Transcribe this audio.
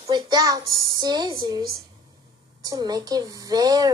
Without scissors to make it very.